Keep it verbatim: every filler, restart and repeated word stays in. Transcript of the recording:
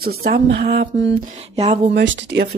zusammen haben? Ja, wo möchtet ihr